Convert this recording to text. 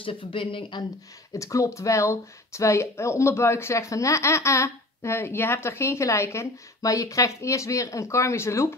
Verbinding en het klopt wel. Terwijl je onderbuik zegt van nee, je hebt er geen gelijk in. Maar je krijgt eerst weer een karmische loop.